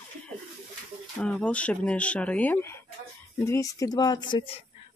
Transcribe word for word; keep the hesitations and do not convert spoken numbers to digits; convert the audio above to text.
Волшебные шары двести двадцать.